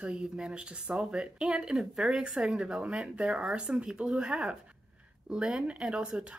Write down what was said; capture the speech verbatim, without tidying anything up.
You've managed to solve it. And in a very exciting development, there are some people who have. Lynn and also